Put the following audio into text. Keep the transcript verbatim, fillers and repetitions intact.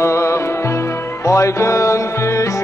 Baygın.